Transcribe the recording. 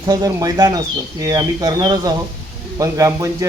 इथं जर मैदान असलं ते आम्ही करणारच आहोत, पण ग्रामपंचायत.